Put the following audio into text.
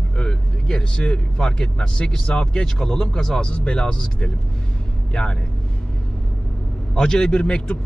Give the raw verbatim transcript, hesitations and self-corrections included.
Gerisi fark etmez. sekiz saat geç kalalım, kazasız belasız gidelim. Yani acele bir mektup.